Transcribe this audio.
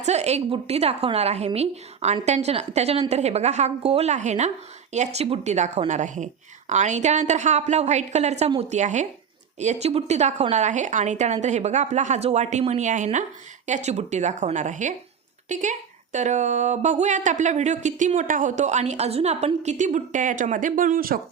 एक बुट्टी दाखवणार आहे मी आणि त्याच्यानंतर हे बघा, हा गोल आहे ना, याची बुट्टी दाखवणार आहे. आणि त्यानंतर हा आपला व्हाईट कलरचा मोती आहे, याची बुट्टी दाखवणार आहे. आणि त्यानंतर हे बघा, आपला हा जो वाटीमणी आहे ना, याची बुट्टी दाखवणार आहे. ठीक आहे, तर बघूयात आपला व्हिडिओ किती मोठा होतो आणि अजून आपण किती बुट्ट्या याच्यामध्ये बनवू शकतो.